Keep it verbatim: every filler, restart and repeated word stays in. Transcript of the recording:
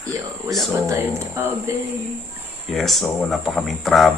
Yo, wala So, pa tayong travel. Yes, so wala pa kaming travel.